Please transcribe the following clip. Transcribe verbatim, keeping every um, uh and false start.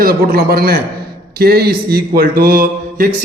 அதை போட்டுடலாம் பாருங்களேன். K is equal to X.